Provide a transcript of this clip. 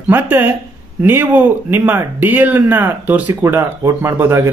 ಮತ್ತೆ ನೀವು ನಿಮ್ಮ DL ಅನ್ನ ತೋರಿಸಿ ಕೂಡ ವೋಟ್ ಮಾಡಬಹುದಾಗಿರುತ್ತೆ.